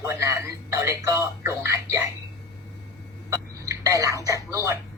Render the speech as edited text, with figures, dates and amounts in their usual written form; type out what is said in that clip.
วันนั้นเราเล็กก็ลงหาดใหญ่ แต่หลังจากนวด